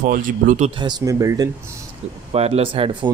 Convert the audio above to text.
All जी Bluetooth है इसमें built in, wireless headphone.